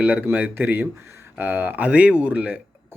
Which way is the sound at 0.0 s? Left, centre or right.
Right.